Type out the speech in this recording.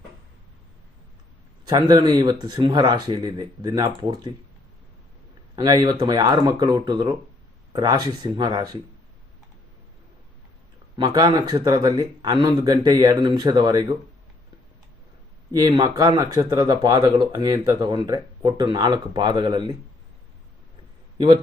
ಚಂದ್ರನು ಇವತ್ತು ಸಿಂಹರಾಶಿಯಲ್ಲಿದೆ ದಿನ ಪೂರ್ತಿ. ಹಂಗಾಗಿ ಇವತ್ತು ಯಾರು ಮಕ್ಕಳು ಹುಟ್ಟಿದ್ರು ರಾಶಿ ಸಿಂಹರಾಶಿ. ಮಕಾ ನಕ್ಷತ್ರದಲ್ಲಿ 11 ಗಂಟೆ 2 ನಿಮಿಷದವರೆಗೂ. ಈ ಮಕಾ ನಕ್ಷತ್ರದ ಪಾದಗಳು ಹಂಗೆ ಅಂತ ತಗೊಂಡ್ರೆ ಒಟ್ಟು 4 ಪಾದಗಳಲ್ಲಿ ಇವತ್ತು.